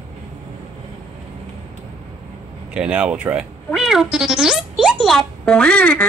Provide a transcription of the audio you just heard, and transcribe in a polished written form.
Okay, now we'll try.